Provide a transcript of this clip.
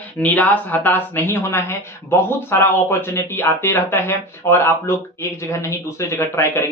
निराश हताश नहीं होना है, बहुत सारा अपॉर्चुनिटी आते रहता है और आप लोग एक जगह नहीं दूसरे जगह ट्राई करेंगे।